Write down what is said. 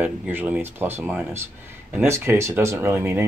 Usually means plus and minus. In this case, it doesn't really mean